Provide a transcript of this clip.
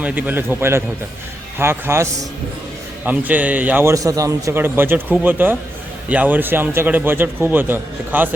माहिती, पहिले झोपायला ठेवतात. हा खास आमचे या वर्षाचं आमच्याकडे बजेट खूप होतं. यावर्षी आमच्याकडे बजेट खूप होतं, ते खास.